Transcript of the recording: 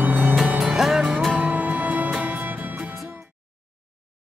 Harus.